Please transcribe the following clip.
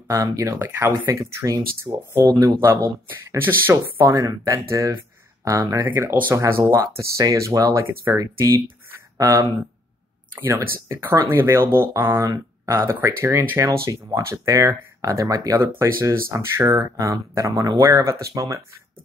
You know, like how we think of dreams to a whole new level. And it's just so fun and inventive. And I think it also has a lot to say as well. Like it's very deep. You know, it's currently available on the Criterion Channel, so you can watch it there. There might be other places, I'm sure, that I'm unaware of at this moment.